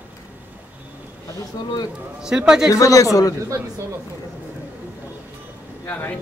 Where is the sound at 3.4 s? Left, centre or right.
Right.